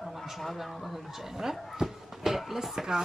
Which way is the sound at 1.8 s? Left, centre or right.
Centre.